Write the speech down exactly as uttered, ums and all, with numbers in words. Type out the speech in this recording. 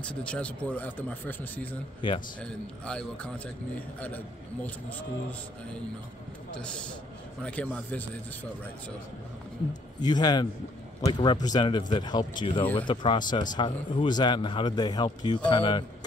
To the transfer portal after my freshman season. Yes. And Iowa contacted me out of multiple schools, and you know, just when I came my visit, it just felt right. So you had like a representative that helped you though Yeah. with the process. How, mm-hmm. Who was that, and how did they help you kind of? Um,